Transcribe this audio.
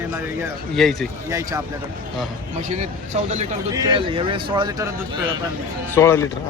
यायचे. यायचे आपल्याकडे. हां हां म्हशीने 14 लिटर दूध पिळलं, यावेळेस 16 लिटर दूध पिळलं पण. 16 लिटर.